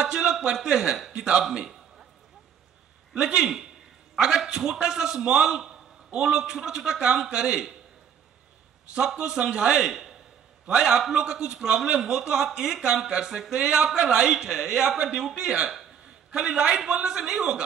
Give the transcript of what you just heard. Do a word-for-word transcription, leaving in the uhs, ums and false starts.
बच्चे लोग पढ़ते हैं किताब में, लेकिन अगर छोटा सा स्मॉल वो लोग छोटा छोटा काम करे, सबको समझाए, भाई आप लोग का कुछ प्रॉब्लम हो तो आप एक काम कर सकते हैं, ये आपका राइट है, ये आपका ड्यूटी है। खाली राइट बोलने से नहीं होगा।